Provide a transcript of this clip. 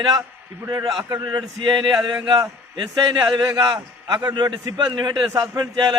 ఇప్పుడు అక్కడ ఉన్నటువంటి సిఐని, అదేవిధంగా ఎస్ఐని, అదేవిధంగా అక్కడ ఉన్నటువంటి సిబ్బందిని వెంటనే సస్పెండ్ చేయాలి.